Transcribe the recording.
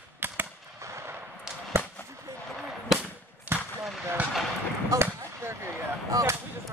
Mom and Dad are coming. Oh, they are? They're here, yeah. Oh. Yeah, we just.